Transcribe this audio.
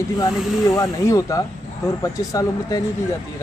में आने के लिए युवा नहीं होता तो और 25 साल उम्र तय नहीं की जाती।